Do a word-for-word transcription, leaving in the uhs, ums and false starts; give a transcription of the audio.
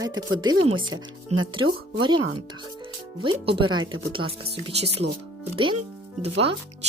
Давайте подивимося на трьох варіантах. Ви обирайте, будь ласка, собі число один, два.